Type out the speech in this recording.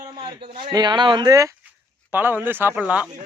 நீங்கள் ஆனால் வந்து பழம் வந்து சாப்பிட்லாம்.